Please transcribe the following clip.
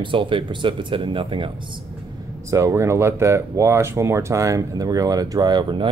Sulfate precipitate and nothing else. So we're going to let that wash one more time, and then we're going to let it dry overnight.